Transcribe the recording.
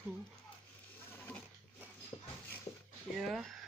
Yeah.